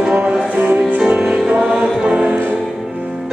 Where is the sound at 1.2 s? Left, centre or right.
Centre.